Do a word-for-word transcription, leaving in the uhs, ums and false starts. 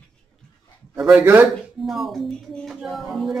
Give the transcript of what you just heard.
Everybody good? No. No.